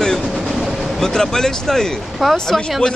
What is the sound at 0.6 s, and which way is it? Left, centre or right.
Vehicle, centre.